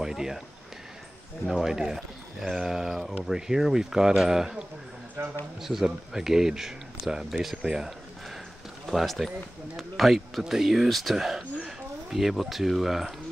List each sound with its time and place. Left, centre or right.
0.0 s speech: centre
1.5 s speech: centre
5.2 s a man's voice: right
5.6 s speech: centre
8.8 s speech: centre